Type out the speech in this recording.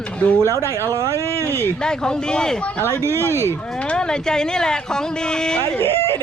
ดูแล้วได้อะไร ได้ของดี อะไรดี เออในใจนี่แหละของดี ไอ้นี่